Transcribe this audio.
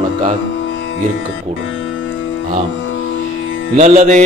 உனக்காக இருக்கக்கூடும். ஆம், நல்லதே.